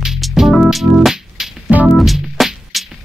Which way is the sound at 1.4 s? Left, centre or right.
Centre.